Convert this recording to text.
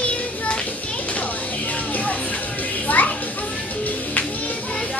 Use a skateboard. What?